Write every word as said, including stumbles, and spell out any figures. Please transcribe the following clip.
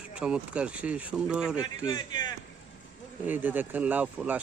চমৎকার সেই সুন্দর একটি, এই যে দেখেন লাউ ফুল।